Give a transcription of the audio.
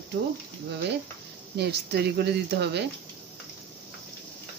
একটু এভাবে নেট তৈরি করে দিতে হবে।